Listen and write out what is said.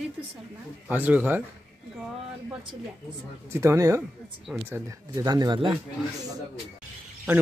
ऋतु शर्मा। हजुरको घर? घर बच्चेली। चितवनै हो? हुन्छ, धन्यवाद ल। अनि।